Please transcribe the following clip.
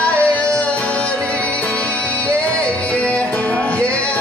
Yeah.